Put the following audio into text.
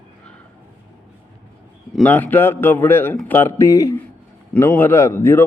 नाश्ता, कपडे, पार्टी 9,000, 0.